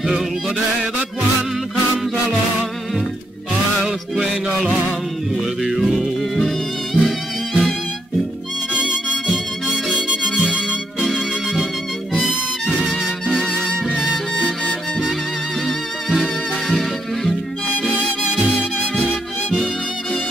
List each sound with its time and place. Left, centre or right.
3.8 s music: centre
5.6 s music: centre
11.1 s music: centre
13.3 s music: centre
15.6 s music: centre
17.8 s music: centre